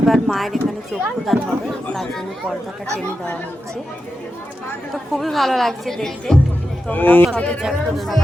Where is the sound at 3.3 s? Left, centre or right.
Left.